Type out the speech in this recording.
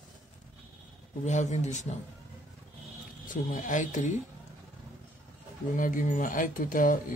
We'll be having this now. So my I3 will now give me my I total.